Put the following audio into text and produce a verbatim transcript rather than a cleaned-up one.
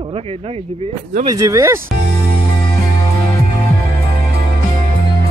Wala kay na G P S. May G P S.